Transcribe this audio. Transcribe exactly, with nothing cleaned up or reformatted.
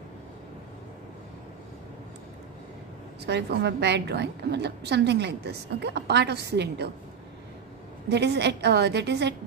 Sorry for my bad drawing, something like this. Okay, a part of cylinder that is at uh, that is at.